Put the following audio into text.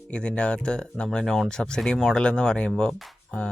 ഇതിന്റെ അകത്ത് നമ്മൾ നോൺ സബ്സിഡി മോഡലെന്ന് പറയുമ്പോൾ